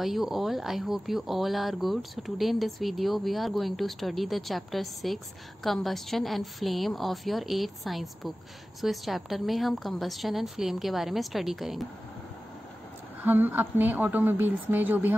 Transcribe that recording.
Are you all? I hope you all are good. So today in this video we are going to study the chapter 6 combustion and flame of your 8th science book. So इस chapter में हम combustion and flame के बारे में study करेंगे। हम अपने automobiles में जो भी हम